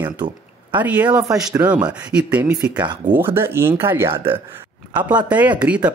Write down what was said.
Ariela faz drama e teme ficar gorda e encalhada. A plateia grita.